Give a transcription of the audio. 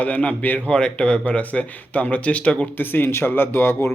যায় না, বের হওয়ার একটা ব্যাপার আছে। তো আমরা চেষ্টা করতেছি, ইনশাল্লাহ দোয়া করবেন।